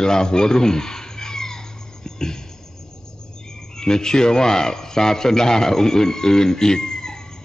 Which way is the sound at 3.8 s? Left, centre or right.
Centre.